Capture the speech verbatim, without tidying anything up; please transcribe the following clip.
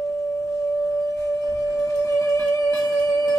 (no speech)